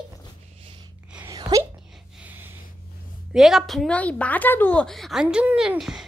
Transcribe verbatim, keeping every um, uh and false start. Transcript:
호잇! 얘가 분명히 맞아도 안 죽는.